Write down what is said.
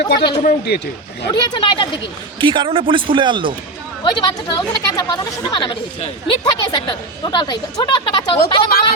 কটার সময় উঠিয়েছে? উঠিয়েছে 9টার দিকে। কি কারণে পুলিশ তুলে আনলো? ওই যে বাচ্চাটা ওখানে ক্যাঁচা প্রধানের সাথে মারামারি হয়েছে, মিথ্যা কেস একটা, টোটালটাই ছোট একটা বাচ্চা।